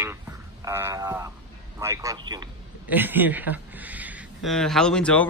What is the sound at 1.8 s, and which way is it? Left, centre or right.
A man's voice, centre.